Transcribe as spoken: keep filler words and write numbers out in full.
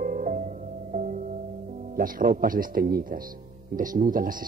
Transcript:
Las ropas desteñidas, desnudas las.